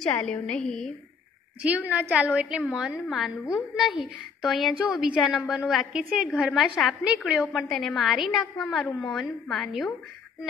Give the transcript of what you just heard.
ચાલ્યો નહીં. જીવ ન ચાલવો એટલે મન માનવું નહીં. તો અહીંયા જો બીજા નંબરનું વાક્ય છે, ઘરમાં સાપ નીકળ્યો પણ તેને મારી નાખવા મારું મન માન્યું.